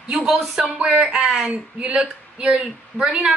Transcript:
You go somewhere and you look, you're running out.